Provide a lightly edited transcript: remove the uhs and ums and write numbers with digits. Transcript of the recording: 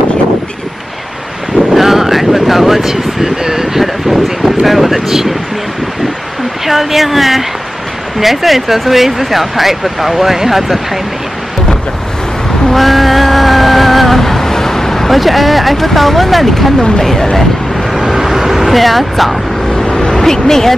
甜点。然后 Eiffel Tower 其实它的风景就在我的前面，很漂亮啊！你来这里真是会一直想要拍 Eiffel Tower，因为它真的太美了。哇！我觉得 Eiffel Tower 那里看都美了嘞。现在要找 picnic 的。